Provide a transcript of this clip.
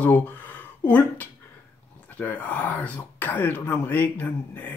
So, und? Sagt er, ja, so kalt und am Regnen. Nee.